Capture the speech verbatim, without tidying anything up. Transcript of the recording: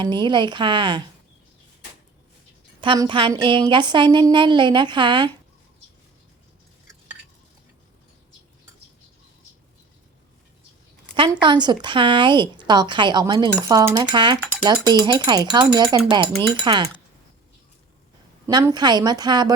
ณนี้เลยค่ะ ทำทานเองยัดไส้แน่นๆเลยนะคะ ขั้นตอนสุดท้ายตอกไข่ออกมาหนึ่งฟองนะคะแล้วตีให้ไข่เข้าเนื้อกันแบบนี้ค่ะ นำไข่มาทาบ